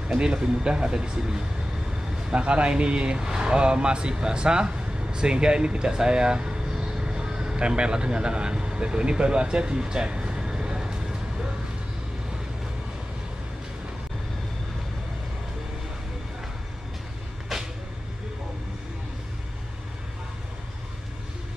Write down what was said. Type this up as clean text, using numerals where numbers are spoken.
Ini lebih mudah ada di sini. Nah, karena ini masih basah, sehingga ini tidak saya tempel dengan tangan. Itu ini baru aja dicat.